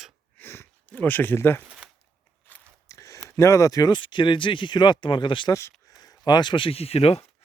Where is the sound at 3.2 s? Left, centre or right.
Left.